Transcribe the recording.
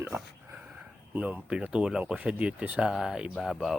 Nung pinutulan ko siya dito sa ibabaw.